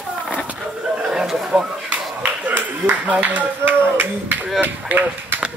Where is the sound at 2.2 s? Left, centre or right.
Right.